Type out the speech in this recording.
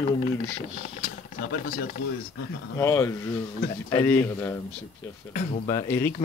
Au milieu du champ. Ça va pas être facile à trouver, ça. Oh, je vous dis pas Allez. dire, là, monsieur Pierre Ferrand. Bon ben, Eric.